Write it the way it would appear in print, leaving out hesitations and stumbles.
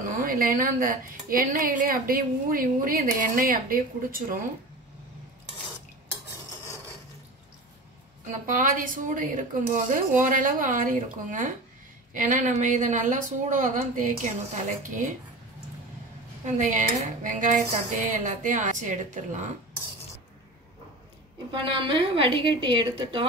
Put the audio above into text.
இல்லைன்னா அந்த எண்ணெயிலே அப்படியே ஊறி ஊறி அந்த எண்ணெயை அப்படியே குடிச்சிரும். அந்த பாதி சூடு இருக்கும்போது ஓரளவு ஆறி இருக்குங்க. ஏன்னா நம்ம இதை நல்லா சூடாக தான் தேய்க்கணும் தலைக்கு. அந்த வெங்காயத்தை அப்படியே எல்லாத்தையும் அரைச்சி எடுத்துடலாம். இப்போ நாம் வடிகட்டி எடுத்துட்டோம்.